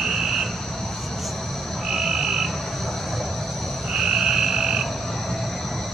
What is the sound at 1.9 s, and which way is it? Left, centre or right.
Frog, centre.